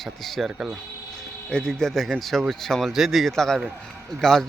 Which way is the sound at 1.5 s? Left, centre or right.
Centre.